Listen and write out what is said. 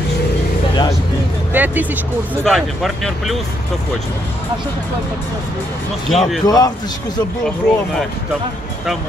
5000 курс. Кстати, партнер плюс, кто хочет. А что такое партнер? Ну, в Я Киеве там карточку забыл дома. огромная, там.